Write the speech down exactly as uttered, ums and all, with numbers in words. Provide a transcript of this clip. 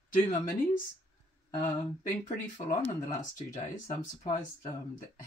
do my minis. Um, been pretty full on in the last two days. I'm surprised um, that